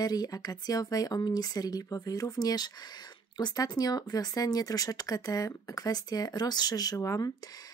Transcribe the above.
Akacjowej, o miniserii lipowej również. Ostatnio wiosennie troszeczkę te kwestie rozszerzyłam.